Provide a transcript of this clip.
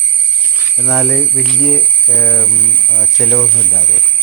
എന്നാൽ വലിയ ചിലവൊന്നുമില്ലാതെ.